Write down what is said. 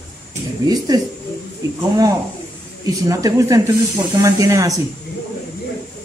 ¿Ya viste? ¿Y cómo? Y si no te gusta, entonces ¿por qué mantienen así?